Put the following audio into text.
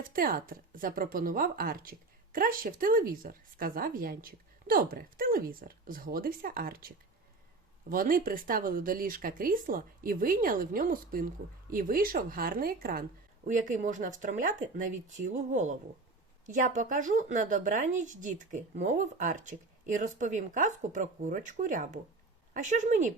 В театр, запропонував Арчик. Краще в телевізор, сказав Янчик. Добре, в телевізор, згодився Арчик. Вони приставили до ліжка крісло і вийняли в ньому спинку, і вийшов гарний екран, у який можна встромляти навіть цілу голову. Я покажу на добраніч, дітки, мовив Арчик, і розповім казку про курочку рябу. А що ж мені?